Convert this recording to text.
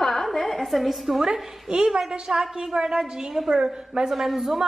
Né, essa mistura e vai deixar aqui guardadinho por mais ou menos uma